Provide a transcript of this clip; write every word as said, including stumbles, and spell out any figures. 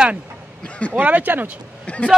Olabe kyano ki?